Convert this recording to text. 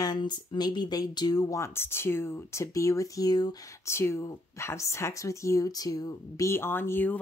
And maybe they do want to be with you, to have sex with you, to be on you.